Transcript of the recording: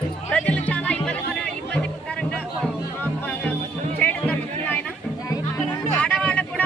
ప్రజలు చాలా ఇబ్బందికరంగా చేయడం జరుగుతుంది. ఆయన ఆడవాళ్ళకు కూడా.